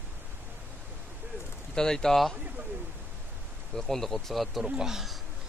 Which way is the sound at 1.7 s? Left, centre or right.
Centre.